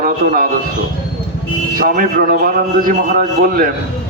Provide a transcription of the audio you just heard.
সনাতন আদর্শ। স্বামী প্রণবানন্দজি মহারাজ বললেন,